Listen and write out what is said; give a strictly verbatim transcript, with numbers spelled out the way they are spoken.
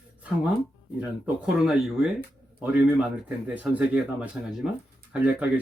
상황, 이런 또 코로나 이후에 어려움이 많을 텐데 전 세계가 다 마찬가지지만 간략하게.